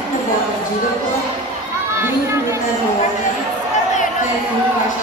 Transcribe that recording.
Navotas Judo Club, Blue Ruta Joanna, Typhoon.